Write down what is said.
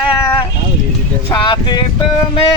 সাথে তুমি।